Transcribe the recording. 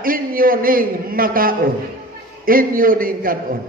Inyo ning makaon, inyo ning kanon.